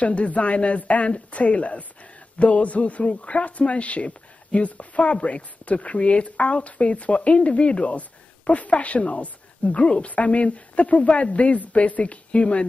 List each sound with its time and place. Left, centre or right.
0.0 s speech: left